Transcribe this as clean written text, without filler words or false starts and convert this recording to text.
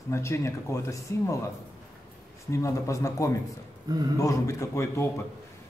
Значение какого-то символа, с ним надо познакомиться. Должен быть какой-то опыт.